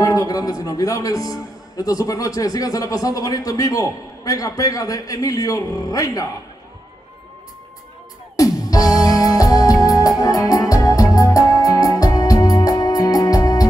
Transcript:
Grandes inolvidables. Esta super noche, sígansela pasando bonito en vivo. Pega, pega de Emilio Reyna.